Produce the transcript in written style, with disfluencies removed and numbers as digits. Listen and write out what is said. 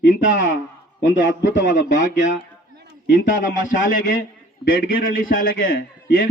ಇಂತಹ ಒಂದು ಅದ್ಭುತವಾದ ಭಾಗ್ಯ, ಇಂತಹ ನಮ್ಮ ಶಾಲೆಗೆ, ಬೆಡ್ಗೇರಹಳ್ಳಿ ಶಾಲೆಗೆ ಏನ್.